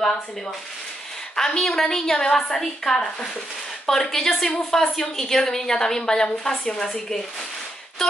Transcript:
Va, se me va. A mí una niña me va a salir cara, porque yo soy muy fashion y quiero que mi niña también vaya muy fashion, así que todo.